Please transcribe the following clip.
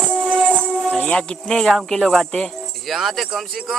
यहाँ कितने गांव के लोग आते हैं? यहाँ ते कम से कम।